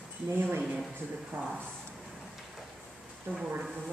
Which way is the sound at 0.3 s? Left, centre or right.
Right.